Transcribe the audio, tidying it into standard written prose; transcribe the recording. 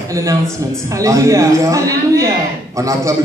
And announcements. Hallelujah. Hallelujah. Hallelujah. On acclame.